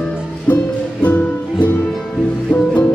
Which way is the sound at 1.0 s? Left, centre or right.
Left.